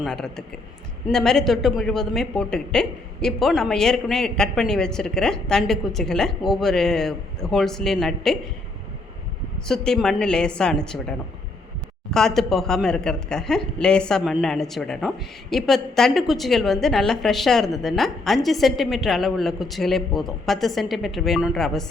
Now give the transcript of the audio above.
நடுறதுக்கு. இந்த மாதிரி தொட்டு முழுவதுமே போட்டுக்கிட்டு இப்போது நம்ம ஏற்கனவே கட் பண்ணி வச்சுருக்கிற தண்டு குச்சிகளை ஒவ்வொரு ஹோல்ஸ்லேயும் நட்டு சுற்றி மண் லேசாக அணைச்சி விடணும். காற்று போகாமல் இருக்கிறதுக்காக லேசாக மண் அணைச்சி விடணும். இப்போ தண்டு குச்சிகள் வந்து நல்லா ஃப்ரெஷ்ஷாக இருந்ததுன்னா 5 சென்டிமீட்டர் அளவுள்ள குச்சிகளே போதும். 10 சென்டிமீட்டர் வேணுன்ற அவசியம்.